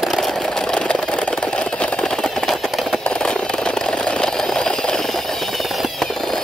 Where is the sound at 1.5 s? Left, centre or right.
Left; by 3.0 s centre.